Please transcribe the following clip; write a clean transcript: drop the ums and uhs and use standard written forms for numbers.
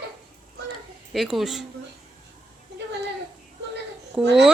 ए कुश, कुश.